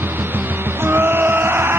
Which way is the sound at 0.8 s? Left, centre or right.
Right.